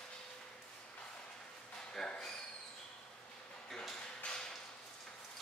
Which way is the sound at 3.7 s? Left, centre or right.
Centre.